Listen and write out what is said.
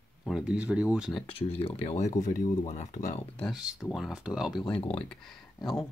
One of these videos. Next Tuesday it'll be a Lego video, the one after that will be this, the one after that will be Lego. Like, it'll